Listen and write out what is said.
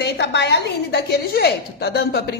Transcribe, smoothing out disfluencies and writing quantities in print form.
By Aline daquele jeito. Tá dando pra